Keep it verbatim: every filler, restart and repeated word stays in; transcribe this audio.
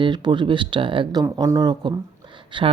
পরিবেশটা একদম অন্যরকম। সারা।